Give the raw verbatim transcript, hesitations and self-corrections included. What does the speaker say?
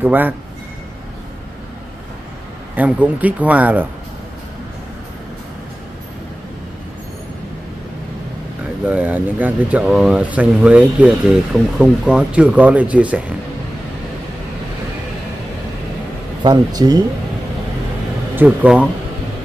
Các bác, em cũng kích hoa rồi. Đấy, rồi những các cái chậu xanh Huế kia thì không không có, chưa có để chia sẻ. Phan Chí chưa có.